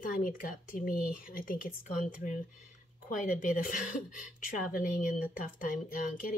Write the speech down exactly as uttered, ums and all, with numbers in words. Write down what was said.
Time it got to me, I think it's gone through quite a bit of traveling and a tough time uh, getting.